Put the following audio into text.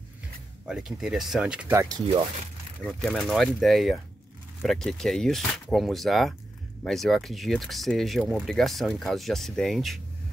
Olha que interessante que tá aqui, ó. Eu não tenho a menor ideia para que que é isso, como usar, mas eu acredito que seja uma obrigação em caso de acidente.